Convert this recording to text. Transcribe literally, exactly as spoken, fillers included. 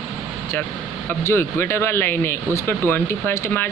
चल, अब जो इक्वेटर वाला लाइन है उस पर twenty first March.